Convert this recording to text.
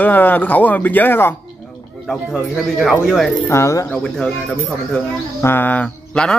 Cửa khẩu biên giới hả con? Đồ bình thường phải biên cửa khẩu dưới. À, đồ bình thường, đồ biên phòng bình thường. À, là nó.